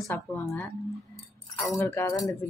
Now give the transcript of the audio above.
சாப்பிடுவாங்க. அவங்களுக்காக தான் இந்த.